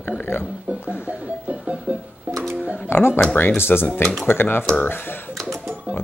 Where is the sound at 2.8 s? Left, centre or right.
Left.